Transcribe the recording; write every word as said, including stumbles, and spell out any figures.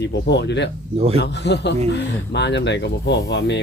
สิบ่พออยู่แล้ว โดย เนาะ แม่น มายามใดก็บ่พอเพราะว่าแม่